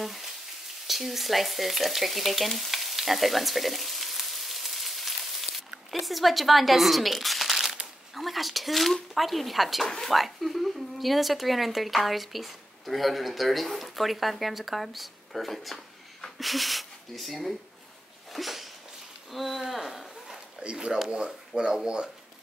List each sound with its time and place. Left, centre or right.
0.0 s frying: centre
5.9 s speech: centre
9.8 s speech: centre
18.3 s a sound: centre
20.7 s speech: right